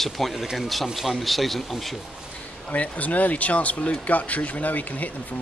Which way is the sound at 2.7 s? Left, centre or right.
Left.